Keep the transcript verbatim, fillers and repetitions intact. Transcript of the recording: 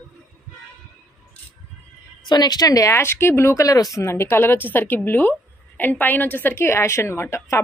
So next అండి, Yaskhi blue colour వస్తుందండి. Colour వచ్చేసరికి బ్లూ అండ్ పైన వచ్చేసరికి యాష్ అనమాట.